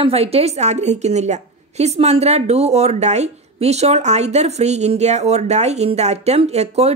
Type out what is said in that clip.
Fighters ആഗ്രഹിക്കുന്നില്ല. His mantra "Do or die, we shall either free India or die in the attempt" echoed.